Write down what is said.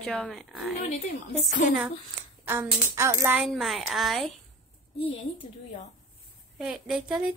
Draw my eye. No, later Just gonna outline my eye. Yeah, I need to do your. Wait, later.